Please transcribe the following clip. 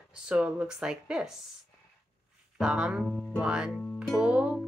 So it looks like this. Thumb, one, pull.